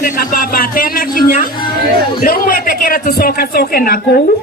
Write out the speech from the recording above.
Kababa atena kinya riu mwitikire tucokacoke na kuu.